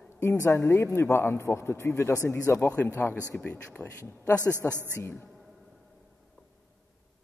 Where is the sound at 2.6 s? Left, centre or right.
Left.